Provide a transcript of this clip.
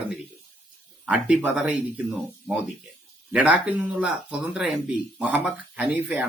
അടിപതറിയിരിക്കുന്നു മോദിക്ക്. ലഡാക്കിൽ നിന്നുള്ള സ്വതന്ത്ര MP Muhammad ഹനീഫയാണ്.